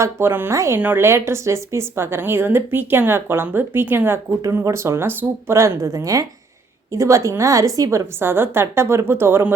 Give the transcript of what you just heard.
பார்க்க போகிறோம்னா என்னோடய லேட்டஸ்ட் ரெசிபிஸ் பார்க்குறேங்க. இது வந்து பீக்கங்காய் குழம்பு, பீக்கங்காய் கூட்டுன்னு கூட சொல்லலாம். சூப்பராக இருந்ததுங்க. இது பார்த்திங்கன்னா அரிசி பருப்பு சாதம், தட்டைப்பருப்பு துவரம்.